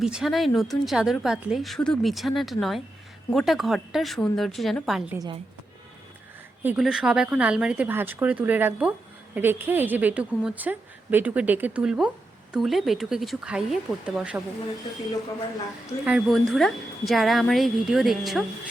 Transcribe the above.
বিছানায় নতুন চাদর পাতলে শুধু বিছানাটা নয়, গোটা ঘরটার সৌন্দর্য যেন পাল্টে যায়। এগুলো সব এখন আলমারিতে ভাঁজ করে তুলে রাখবো, রেখে এই যে বেটু ঘুমোচ্ছে, বেটুকে ডেকে তুলবো, তুলে বেটুকে কিছু খাইয়ে পড়তে বসাবো। আর বন্ধুরা, যারা আমার এই ভিডিও দেখছো,